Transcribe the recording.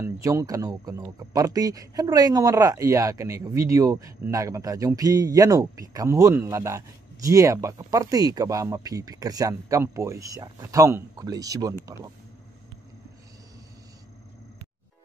Jong kano kano ka party. Hynrei nga wanrah ïa kane ka video na ka bynta jong phi, ïano phi kham hun lada jia ba ka party kaba ma phi phi kyrshan kam poi sha ka thong. Khublei shibun paralok.